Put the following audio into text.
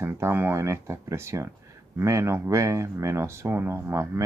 Representamos en esta expresión menos b menos 1 más menos.